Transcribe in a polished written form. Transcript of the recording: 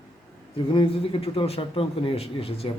ত্রিকোণমিতি থেকে টোটাল 60টা অঙ্ক নিয়ে এসেছে।